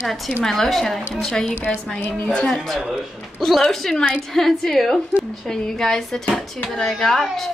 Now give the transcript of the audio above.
Tattoo my lotion. I can show you guys my new tattoo. Tattoo my lotion. Lotion my tattoo. I can show you guys the tattoo that I got.